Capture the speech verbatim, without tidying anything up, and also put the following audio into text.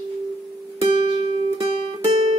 (no speech)